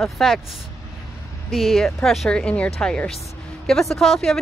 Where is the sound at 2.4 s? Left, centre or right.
Left.